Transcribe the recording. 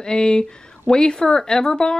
A wafer Everbar.